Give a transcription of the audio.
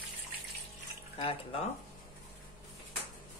هكذا.